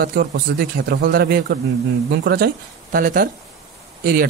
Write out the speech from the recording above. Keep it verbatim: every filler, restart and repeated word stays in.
ওর প্রস্থ যদি ক্ষেত্রফল দ্বারা বের গুণ করা যায়, তাহলে তার এরিয়া।